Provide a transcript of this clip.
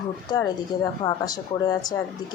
ঘুরতে। আর এদিকে দেখো আকাশে করে আছে একদিকে।